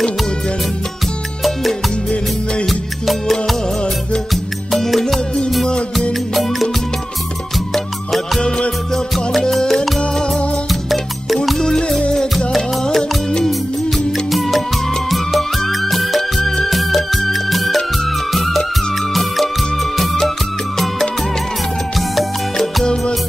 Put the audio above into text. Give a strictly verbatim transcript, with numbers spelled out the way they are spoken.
දැන් වෙන් වෙන්න හිතුවාද මුලදි මගෙන්? හදවත පලලා උණුලේ දාරෙන්. හදවත.